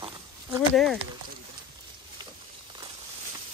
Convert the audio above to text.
Over there.